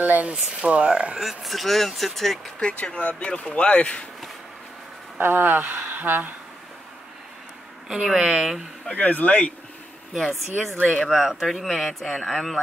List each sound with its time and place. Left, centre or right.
0.0 s speech: right
0.5 s speech: right
1.2 s speech: centre
2.6 s speech: left
5.2 s speech: right
7.9 s speech: centre
8.9 s speech: left
10.1 s speech: centre
11.1 s speech: centre
11.3 s speech: centre